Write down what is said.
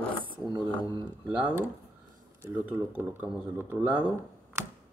Uno de un lado, el otro lo colocamos del otro lado.